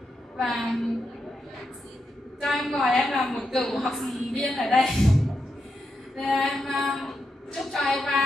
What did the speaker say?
Và cho em gọi em là một cựu học viên ở đây. Thì em chúc cho Eva.